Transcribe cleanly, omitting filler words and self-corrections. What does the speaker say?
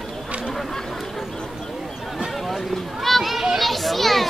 No, Iglesia.